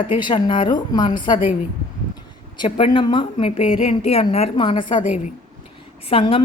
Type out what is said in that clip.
సతీష్ అన్నారు మానసాదేవి. చెప్పండమ్మా, మీ పేరేంటి అన్నారు మానసాదేవి. సంగం.